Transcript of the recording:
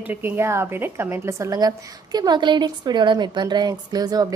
இருக்கீங்க அப்படின்னு கமெண்ட்ல சொல்லுங்க. ஓகே மக்களே, நெக்ஸ்ட் வீடியோட மீட் பண்றேன். எக்ஸ்க்ளூசிவ்.